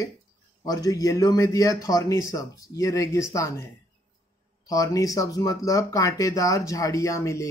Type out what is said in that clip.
और जो येलो में दिया है थॉर्नी सब्स, ये रेगिस्तान है। थॉर्नी सब्स मतलब कांटेदार झाड़ियां मिलेगी।